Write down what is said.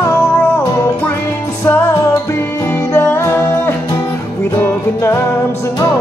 Tomorrow brings, I'll be there with open arms and.